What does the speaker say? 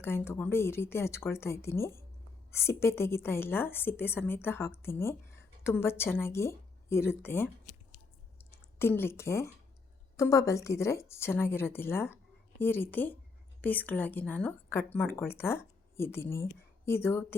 ಕಾಯಿನ ತೊಗೊಂಡು ಈ ರೀತಿ ಹಚ್ಕೊಳ್ತಾ ಇದ್ದೀನಿ. ಸಿಪ್ಪೆ ತೆಗಿತಾ ಇಲ್ಲ, ಸಿಪ್ಪೆ ಸಮೇತ ಹಾಕ್ತೀನಿ. ತುಂಬ ಚೆನ್ನಾಗಿ ಇರುತ್ತೆ ತಿನ್ನಲಿಕ್ಕೆ. ತುಂಬ ಬಲ್ತಿದ್ರೆ ಚೆನ್ನಾಗಿರೋದಿಲ್ಲ. ಈ ರೀತಿ ಪೀಸ್ಗಳಾಗಿ ನಾನು ಕಟ್ ಮಾಡ್ಕೊಳ್ತಾ ಇದ್ದೀನಿ. ಇದು.